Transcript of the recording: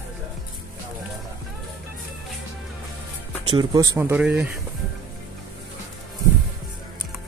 Jur bos motornya.